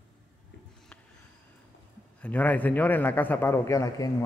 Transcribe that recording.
Señoras y señores, en la casa parroquial aquí en